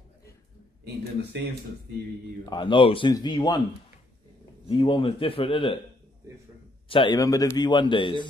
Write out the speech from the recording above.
Ain't been the same since TVE. I know, since V1. V1 was different, isn't it? Different. Chat, you remember the V1 days?